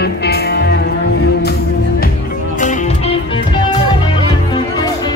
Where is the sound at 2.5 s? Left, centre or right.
Left.